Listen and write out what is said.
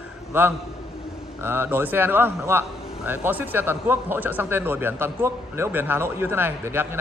Vâng, đổi xe nữa đúng không ạ? Đấy, có ship xe toàn quốc, hỗ trợ sang tên đổi biển toàn quốc. Nếu biển Hà Nội như thế này, biển đẹp như này.